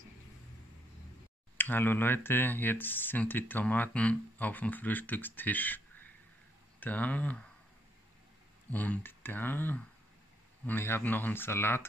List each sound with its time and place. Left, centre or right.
1.6 s speech: centre
8.7 s speech: centre